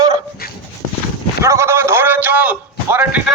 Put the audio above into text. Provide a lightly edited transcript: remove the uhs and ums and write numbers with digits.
দুটো কথা ধরে চল, পরেরটিতে।